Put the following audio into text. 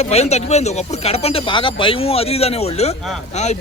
భయం తగ్గిపోయింది. ఒకప్పుడు కడప అంటే బాగా భయము అది ఇది అనేవాళ్ళు.